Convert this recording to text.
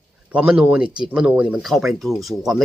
พอมโนเนี่ยจิตมโนเนี่ยมันเข้าไปสู่ความละ